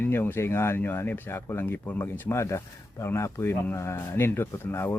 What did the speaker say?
Ninyo sa ingan ninyo ani, bisa ako lang gipon mag-ensumada parang napoy mga nindot pa tanawon.